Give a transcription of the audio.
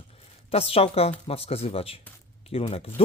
Ta strzałka ma wskazywać kierunek w dół.